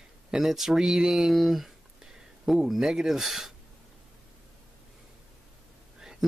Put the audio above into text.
And it's reading, ooh, negative.